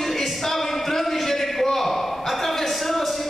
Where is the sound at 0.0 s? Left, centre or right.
Centre.